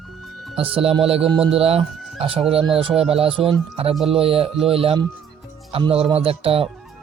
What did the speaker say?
আসসালামু আলাইকুম বন্ধুরা, আশা করি আপনারা সবাই ভালো আছেন। আরেকবার লইলাম আপনাদের মাঝে একটা।